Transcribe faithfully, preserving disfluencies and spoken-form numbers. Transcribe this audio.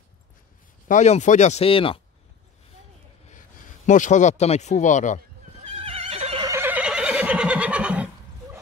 Nagyon fogy a széna. Most hozattam egy fuvarral.